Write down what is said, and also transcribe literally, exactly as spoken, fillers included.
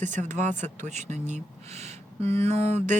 В двадцять точно ні. Ну, десь.